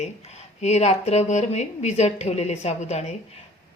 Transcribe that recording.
हे रात्रभर मी भिजत ठेवलेले साबुदाणे.